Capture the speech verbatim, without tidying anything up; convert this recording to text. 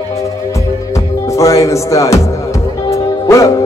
Before I even start. Well.